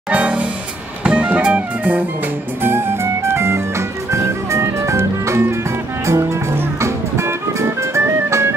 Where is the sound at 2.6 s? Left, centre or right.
Right.